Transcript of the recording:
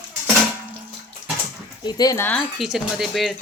इथे ना किचनमध्ये बेड.